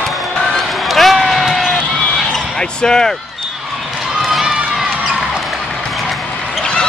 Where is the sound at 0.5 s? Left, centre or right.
Centre.